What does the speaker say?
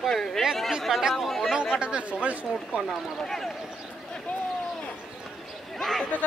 एक भी काटा को ओनो काटा ते सोबे सूट को ना मारा।